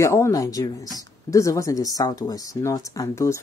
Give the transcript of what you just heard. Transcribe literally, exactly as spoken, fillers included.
We are all Nigerians, those of us in the southwest, north and those.